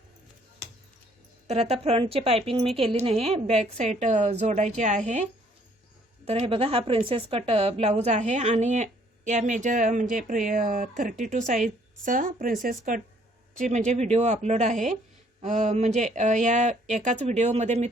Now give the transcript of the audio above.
तर आता फ्रंटची पायपिंग मी केली नाही आहे, बॅक साईड जोडायची आहे. तर हे बघा, हा princess cut blouse आहे आणि या मेजर म्हणजे 32 साईजचं प्रिन्सेस कटची म्हणजे व्हिडिओ अपलोड आहे. म्हणजे या एकाच व्हिडिओमध्ये मी.